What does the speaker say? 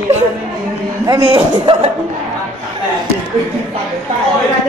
ไม่มี